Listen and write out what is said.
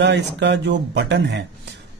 इसका जो बटन है।